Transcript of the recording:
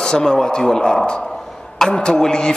السماوات والأرض أنت وليي.